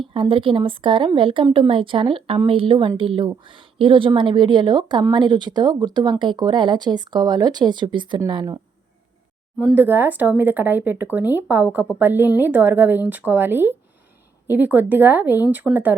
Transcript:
అందరికీ నమస్కారం. Welcome to my channel అమ్మ ఇల్లు వంటిల్లు. ఈరోజు మన వీడియోలో కమ్మని రుచితో గుత్తు వంకాయ కూర ఎలా చేసుకోవాలో చేసి చూపిస్తున్నాను. ముందుగా స్టవ్ మీద కడాయి పెట్టుకొని పావు కప్పు పల్లీల్ని దోరగా వేయించుకోవాలి. ఇవి కొద్దిగా వేయించుకున్న